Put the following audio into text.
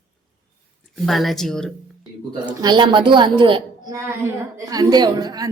ಬಾಲಾಜಿಯವರು ಅಲ್ಲ, ಮಧು ಅಂದ ಅಂದೆ ಅವಳು.